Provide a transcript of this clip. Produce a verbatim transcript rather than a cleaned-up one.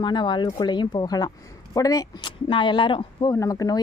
வாழ்வுக்குள்ளேயும் போகலாம். உடனே நான் எல்லாரும், ஓ நமக்கு நோய்.